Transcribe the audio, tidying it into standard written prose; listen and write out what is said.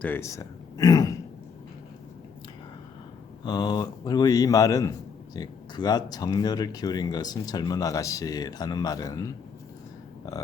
되어 있어요. 그리고 이 말은 그가 정열을 기울인 것은 젊은 아가씨라는 말은